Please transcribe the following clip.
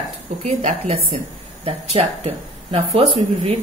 Okay, that lesson, that chapter. Now first we will read.